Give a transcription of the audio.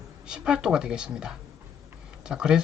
18도가 되겠습니다. 자, 그래서